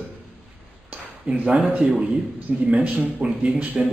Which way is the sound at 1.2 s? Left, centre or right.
Centre.